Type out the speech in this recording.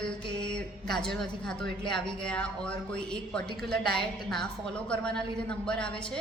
કે ગાજર નથી ખાતો એટલે આવી ગયા, ઓર કોઈ એક પર્ટિક્યુલર ડાયટ ના ફોલો કરવાના લીધે નંબર આવે છે.